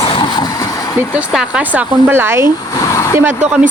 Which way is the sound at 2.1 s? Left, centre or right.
Right.